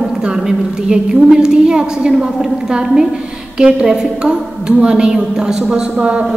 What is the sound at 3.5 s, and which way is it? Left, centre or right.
A woman's voice, right.